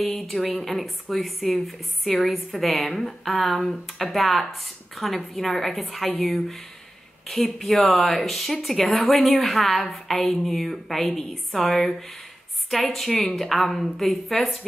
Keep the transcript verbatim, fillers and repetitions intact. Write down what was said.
Doing an exclusive series for them um, about kind of, you know, I guess how you keep your shit together when you have a new baby. So stay tuned. Um, the first